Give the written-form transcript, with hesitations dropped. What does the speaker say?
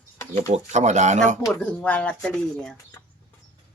ก็พวกธรรมดาเนาะ ถ้าพูดถึงว่าลอตเตอรี่เนี่ย